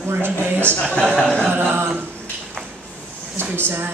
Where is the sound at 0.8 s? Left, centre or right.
Centre.